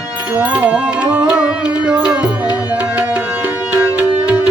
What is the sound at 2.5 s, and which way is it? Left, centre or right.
Music, left.